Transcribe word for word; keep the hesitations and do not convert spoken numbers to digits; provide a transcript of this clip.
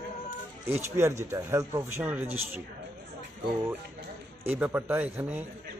HPR যেটা health professional registry, তো এই ব্যাপারটা এখানে।